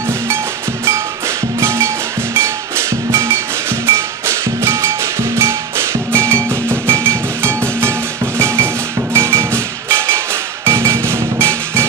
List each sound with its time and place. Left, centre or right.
1.6 s music: right
3.1 s music: right
9.1 s music: right